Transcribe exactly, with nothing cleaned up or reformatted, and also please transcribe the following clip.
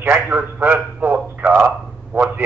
Jaguar's first sports car was the